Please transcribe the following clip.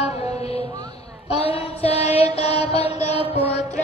Pañca etā pañca putrā.